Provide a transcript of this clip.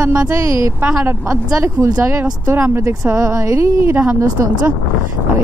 मा चाहिँ पहाडहरू मजाले खुल्छ क्या, कस्तो राम्रो देख्छ, हेरिराखौँ जस्तो हुन्छ। अब।